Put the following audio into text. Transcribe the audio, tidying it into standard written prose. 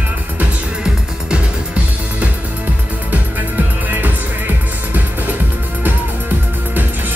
The truth, and all it takes.